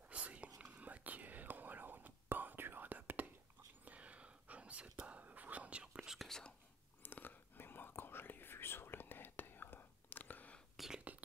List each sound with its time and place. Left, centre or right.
0.1 s whispering: right
6.2 s whispering: centre
7.0 s whispering: left